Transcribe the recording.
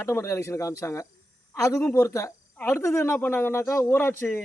சட்டமன்ற எலெக்ஷனுக்கு காமிச்சாங்க, அதுக்கும் பொறுத்த. அடுத்தது என்ன பண்ணாங்கன்னாக்கா ஊராட்சி.